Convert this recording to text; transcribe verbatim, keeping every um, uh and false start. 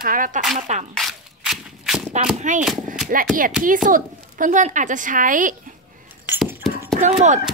แล้วก็เอามาตำ ตำให้ละเอียดที่สุดเพื่อนๆอาจจะใช้ เครื่องบด